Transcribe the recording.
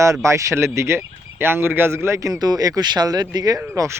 22 সালের দিকে। এই আঙ্গুর গাছগুলাই কিন্তু 21 সালের দিকে রস।